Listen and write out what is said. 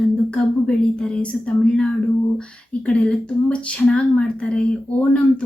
ಒಂದು ಕಬ್ಬು ಬೆಳೀತಾರೆ. ಸೊ ತಮಿಳ್ನಾಡು ಈ ಕಡೆ ಎಲ್ಲ ತುಂಬ ಚೆನ್ನಾಗಿ ಮಾಡ್ತಾರೆ. ಓಣಂ.